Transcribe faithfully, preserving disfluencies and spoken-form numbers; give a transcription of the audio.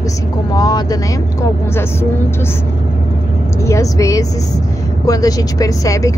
Se incomoda, né, com alguns assuntos. E às vezes, quando a gente percebe que